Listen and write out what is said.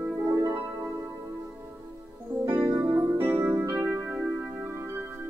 (no speech)